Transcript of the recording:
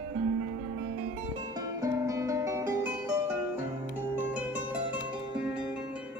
(no speech)